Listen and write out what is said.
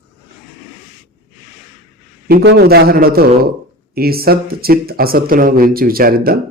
ఇంకొక ఉదాహరణతో ఈ సత్ చిత్ అసత్తుల గురించి విచారిద్దాం.